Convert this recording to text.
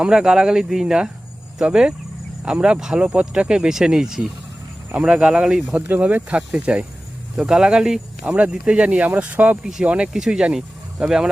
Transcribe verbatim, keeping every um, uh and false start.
আমরা গালাগালি দিই না, তবে আমরা ভালো পথটাকে বেছে নিয়েছি। আমরা গালাগালি ভদ্রভাবে থাকতে চাই। তো গালাগালি আমরা দিতে জানি, আমরা সব কিছু অনেক কিছুই জানি, তবে আমরা।